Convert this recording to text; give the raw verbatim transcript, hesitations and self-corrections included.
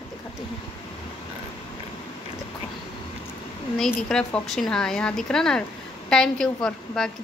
दिखाती हूँ, देखो नहीं दिख रहा है फॉक्सिन, हाँ यहाँ दिख रहा ना टाइम के ऊपर, बाकी।